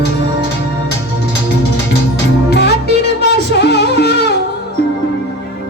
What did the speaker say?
মাটির বাসন।